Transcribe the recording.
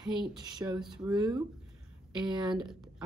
Paint show through, and